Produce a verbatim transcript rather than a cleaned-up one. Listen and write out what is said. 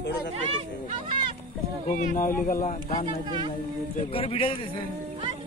গভীর না হইলে গেলা ধান নাই নাই। ভিডিও দিতেছে।